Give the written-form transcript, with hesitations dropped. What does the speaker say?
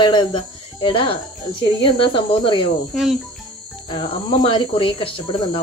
എന്താ എടാ, ശരിക്കും എന്താ സംഭവം എന്നറിയാമോ? അമ്മമാര് കുറേ കഷ്ടപ്പെടുന്നുണ്ടാവും.